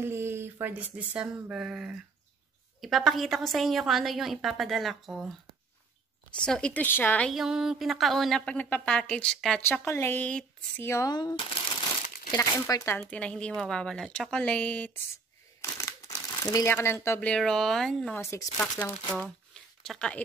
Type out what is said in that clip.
For this December. Ipapakita ko sa inyo kung ano yung ipapadala ko. So, ito siya, yung pinakauna pag nagpa-package ka, chocolates, yung pinaka-importante na hindi mawawala, chocolates. Bumili ako ng Toblerone, mga 6 pack lang to. Tsaka